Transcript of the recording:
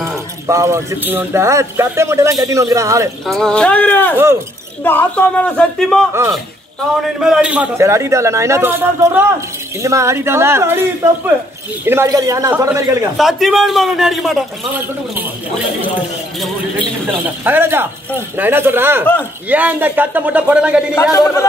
பாவம் சிப்பி வந்தா கட்டை மூட்டை எல்லாம் கட்டின்னு வந்துக்கிறான் ஆளு. இந்த ஆத்தா மேல சத்தியமா நான் அவனை இனிமேல் அடிக்க மாட்டேன். சரி அடிக்க தேவையில்ல. நான் என்ன சொல்றேன்? இனிமே அடிக்க தேவையில்ல. அடி தப்பு. இனிமே அடிக்காதீங்க. நான் சொல்ற மாதிரி கேளுங்க. சத்தியமா இனிமே அவனை அடிக்க மாட்டேன். மாமா துண்டு கொடு மாமா. மகாராஜா நான் என்ன சொல்றேன், ஏன் இந்த கட்டை மூட்டை புடலாம் கட்டி நீ ஏன்?